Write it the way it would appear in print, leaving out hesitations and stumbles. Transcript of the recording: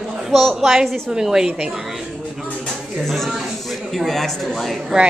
Well, why is he swimming away, do you think? Because he reacts to light. Right.